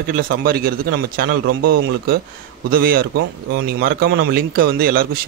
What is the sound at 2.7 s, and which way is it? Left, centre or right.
Speech, right.